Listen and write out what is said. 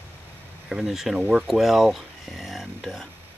Everything's going to work well, and